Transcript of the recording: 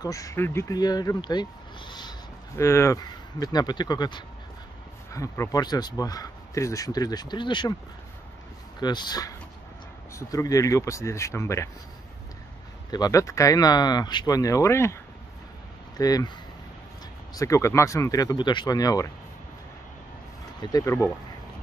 Šaldiklyje rimtai. Bet nepatiko, kad proporcijos buvo 30, 30, 30, kas sutrukdė ilgiau pasėdėti šitam bare. Tai va, bet kaina 8 eurai. Tai sakiau, kad maksimum turėtų būti 8 eurai. Tai taip ir buvo.